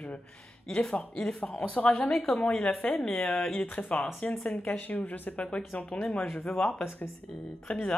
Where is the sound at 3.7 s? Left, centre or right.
Left.